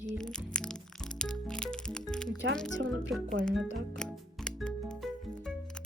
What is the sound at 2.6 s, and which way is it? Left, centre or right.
Speech, centre.